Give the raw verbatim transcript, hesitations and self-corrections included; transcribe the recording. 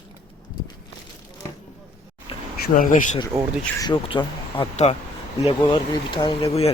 Şimdi arkadaşlar, orada hiçbir şey yoktu. Hatta Legolar bile, bir tane Lego.